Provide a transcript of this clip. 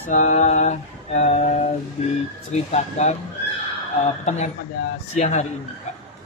Bisa diceritakan pertanyaan pada siang hari ini, Pak.